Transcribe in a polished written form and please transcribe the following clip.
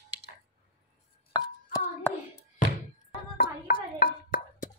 آ گئے۔